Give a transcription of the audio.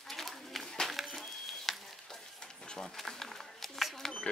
Which one? This one.